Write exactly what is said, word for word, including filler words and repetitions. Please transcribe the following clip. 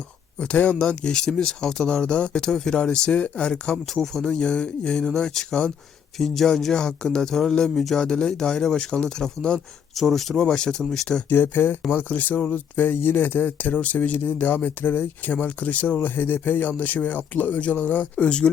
Öte yandan geçtiğimiz haftalarda FETÖ firarisi Erkam Tufan'ın yayınına çıkan Fincancı hakkında Terörle Mücadele Daire Başkanlığı tarafından soruşturma başlatılmıştı. C H P, Kemal Kılıçdaroğlu ve yine de terör seviciliğini devam ettirerek Kemal Kılıçdaroğlu H D P yandaşı ve Abdullah Öcalan'a özgürlük